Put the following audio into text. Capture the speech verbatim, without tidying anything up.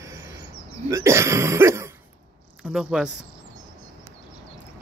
Und noch was.